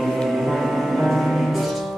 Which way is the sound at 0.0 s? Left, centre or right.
Centre.